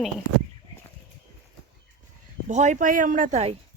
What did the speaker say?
নেই, ভয় পাই আমরা তাই।